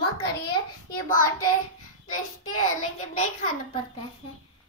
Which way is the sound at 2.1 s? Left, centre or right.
Left.